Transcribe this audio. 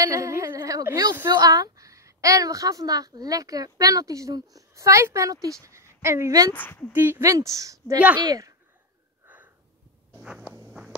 En daar hebben we ook heel veel aan. En we gaan vandaag lekker penalties doen. 5 penalties. En wie wint, die wint de eer.